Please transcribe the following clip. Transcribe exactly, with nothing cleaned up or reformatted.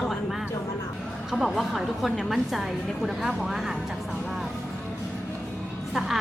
อร่อยมาก เขาบอกว่าขอให้ทุกคนเนี่ยมั่นใจในคุณภาพของอาหารจากสาวลาบ สะอาด